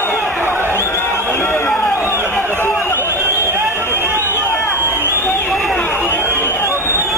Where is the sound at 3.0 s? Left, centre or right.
Right.